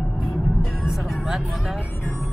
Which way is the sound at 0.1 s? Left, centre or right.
Centre.